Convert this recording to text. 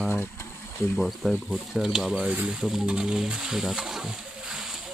এই বস্তায় ভরছে আর বাবা এগুলো সব নিয়ে নিয়ে রাখছে।